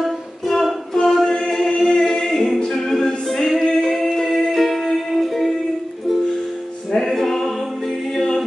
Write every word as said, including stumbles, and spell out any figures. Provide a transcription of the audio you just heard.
Black body into the sea. Sail on the.